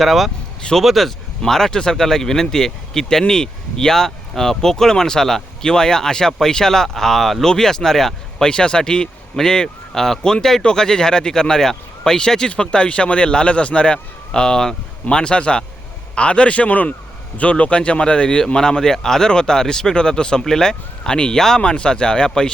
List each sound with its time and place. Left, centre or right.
0.0 s speech: centre
8.4 s a man's voice: left